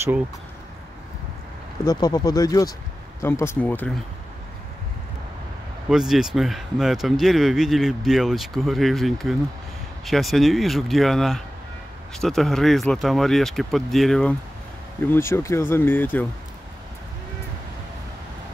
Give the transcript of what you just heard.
Шел. Когда папа подойдет, там посмотрим. Вот здесь мы на этом дереве видели белочку рыженькую. Ну, сейчас я не вижу, где она. Что-то грызла там орешки под деревом. И внучок ее заметил.